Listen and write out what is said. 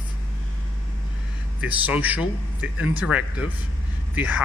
They're social, they're interactive, they're